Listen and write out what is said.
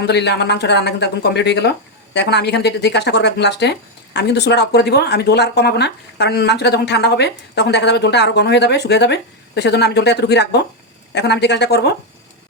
আলহামদুলিল্লাহ আমার মাংসটা রান্না কিন্তু একদম কমপ্লিট হয়ে গেল। তো এখন আমি এখানে যে কাজটা করবো একদম লাস্টে, আমি কিন্তু চুলাটা অফ করে দিব। আমি জোল আর কমাবো না, কারণ মাংসটা যখন ঠান্ডা হবে তখন দেখা যাবে জোলটা আরও ঘন হয়ে যাবে, শুকিয়ে যাবে। তো সেজন্য আমি জোলটা এতটুকুই রাখবো। এখন আমি যে কাজটা করবো,